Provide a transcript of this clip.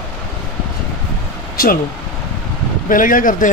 चलो पहले क्या करते हैं।